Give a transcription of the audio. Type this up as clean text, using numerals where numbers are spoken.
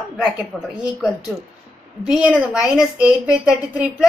Bracket போடுறோம். Equal to B என்னது? Minus 8 by 33 plus.